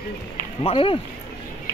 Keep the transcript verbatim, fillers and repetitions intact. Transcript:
Mak dia.